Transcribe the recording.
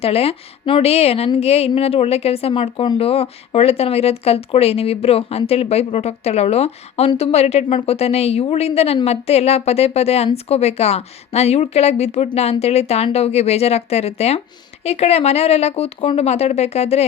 ನೋಡಿ, ನನಗೆ ಇನ್ಮೇಲಾದ್ರೂ ಒಳ್ಳೆ ಕೆಲಸ ಮಾಡಿಕೊಂಡು ಒಳ್ಳೆತನ ಇರೋದು ಕಲ್ತ್ಕೊಳ್ಳಿ ನೀವಿಬ್ಬರು ಅಂತೇಳಿ ಬೈದ್ಬಿಟ್ಟು ಹೊರ್ಟೋಗ್ತಾಳೆ ಅವಳು. ಅವನು ತುಂಬ ಇರಿಟೇಟ್ ಮಾಡ್ಕೋತಾನೆ, ಇವಳಿಂದ ನಾನು ಮತ್ತೆ ಎಲ್ಲ ಪದೇ ಪದೇ ಅನ್ಸ್ಕೋಬೇಕಾ, ನಾನು ಇವಳು ಕೆಳಗೆ ಬಿದ್ಬಿಟ್ನಾ ಅಂತೇಳಿ ತಾಂಡವ್ಗೆ ಬೇಜಾರಾಗ್ತಾ ಇರುತ್ತೆ. ಈ ಕಡೆ ಮನೆಯವರೆಲ್ಲ ಕೂತ್ಕೊಂಡು ಮಾತಾಡಬೇಕಾದ್ರೆ.